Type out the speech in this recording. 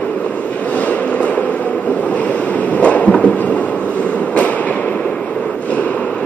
(no speech)